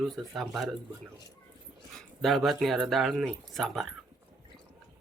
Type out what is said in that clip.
છે, સાંભાર જ બનાવું. દાળ ભાતની હારે દાળ નહીં, સાંભાર.